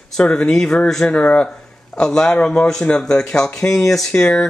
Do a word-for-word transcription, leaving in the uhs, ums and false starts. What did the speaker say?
Sort of an eversion or a, a lateral motion of the calcaneus here.